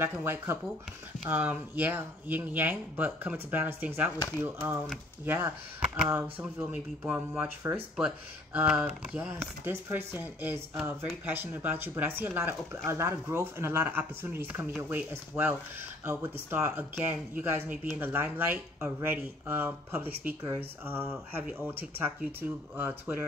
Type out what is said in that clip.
Black and white couple. Yeah, yin yang, but coming to balance things out with you. Yeah, some of you may be born March 1st, but yes, this person is very passionate about you. But I see a lot of growth and a lot of opportunities coming your way as well. With the star, again, you guys may be in the limelight already. Public speakers, have your own TikTok, YouTube, Twitter.